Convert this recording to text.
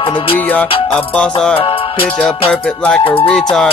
And we are a boss are picture perfect like a retard.